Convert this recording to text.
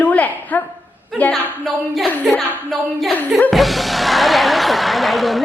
รู้แหละ ถ้ายาย หนักนมใหญ่หนักนมใหญ่ ถ้ายายไม่สนนะยายโดน